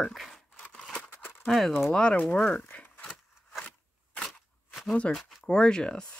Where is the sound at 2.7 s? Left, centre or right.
Left.